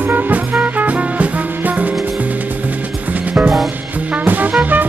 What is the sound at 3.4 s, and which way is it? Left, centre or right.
Music, centre.